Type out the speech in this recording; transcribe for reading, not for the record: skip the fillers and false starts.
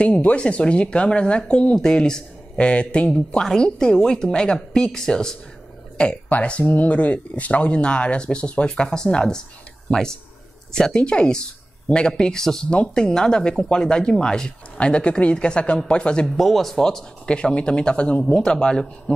Tem dois sensores de câmeras, né? Com um deles tendo 48 megapixels. Parece um número extraordinário, as pessoas podem ficar fascinadas. Mas se atente a isso. Megapixels não tem nada a ver com qualidade de imagem. Ainda que eu acredito que essa câmera pode fazer boas fotos, porque a Xiaomi também está fazendo um bom trabalho.